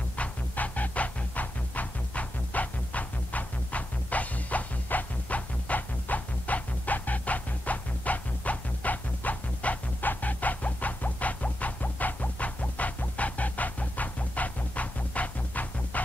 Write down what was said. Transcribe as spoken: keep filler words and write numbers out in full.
(no speech)